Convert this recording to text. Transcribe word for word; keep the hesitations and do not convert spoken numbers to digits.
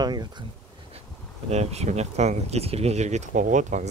Жатқан. Иә, в общем, мына жақтан кез келген жерге кетіп қалуға болады.